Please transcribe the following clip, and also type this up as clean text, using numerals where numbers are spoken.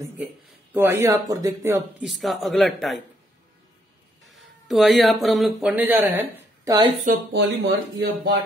देंगे। तो आइए यहाँ पर देखते हैं अब इसका अगला टाइप। तो आइए यहाँ पर हम लोग पढ़ने जा रहे हैं types of polymer. यह।